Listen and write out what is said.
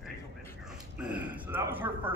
There you go, baby girl. So that was her first.